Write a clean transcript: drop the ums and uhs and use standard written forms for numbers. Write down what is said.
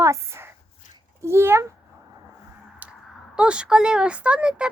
Вас є. Тож, коли ви встанете,